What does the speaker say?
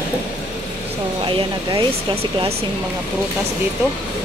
So, ayan na guys, klase-klaseng mga prutas dito.